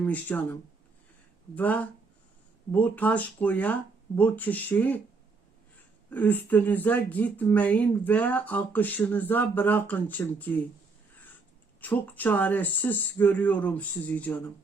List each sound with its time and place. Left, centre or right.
0.0 s speech: centre
1.5 s speech: centre
6.1 s speech: centre
11.8 s speech: centre